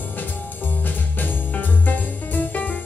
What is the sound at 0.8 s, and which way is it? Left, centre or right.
Music, left.